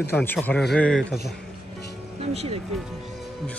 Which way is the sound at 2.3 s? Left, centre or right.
Right.